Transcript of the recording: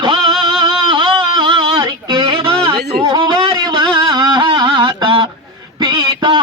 ঘর, কে বা তোমার মাতা পিতা?